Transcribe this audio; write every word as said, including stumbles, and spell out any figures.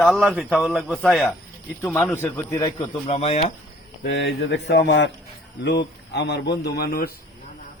আল্লাহর ফিতাও লাগবো চায়া, একটু মানুষের প্রতি রাখো তোমরা মায়া। তো এই যে দেখছো আমার লোক, আমার বন্ধু মানুষ।